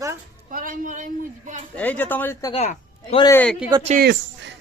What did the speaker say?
এই যে তমাজিৎ কাকা, করে কি করছিস?